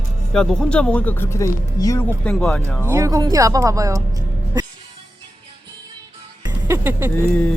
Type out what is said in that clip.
야, 너 혼자 먹으니까 그렇게 된 이율곡 된 거 아니야? 어? 이율곡님 아빠 봐봐요. 에이.